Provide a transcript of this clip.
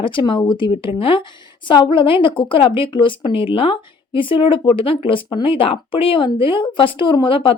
அரைச்ச மாவு ஊற்றி விட்டுருங்க. ஸோ அவ்வளோதான். இந்த குக்கர் அப்படியே க்ளோஸ் பண்ணிடலாம். விசிலோடு போட்டு தான் க்ளோஸ் பண்ணணும். இதை அப்படியே வந்து ஃபஸ்ட்டு ஒரு முறை.